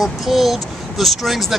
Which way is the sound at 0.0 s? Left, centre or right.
Centre.